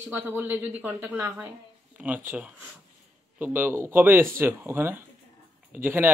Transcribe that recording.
কথা বললে যদি কন্ট্যাক্ট না হয়। আচ্ছা, তো কবে এসছে ওখানে যেখানে?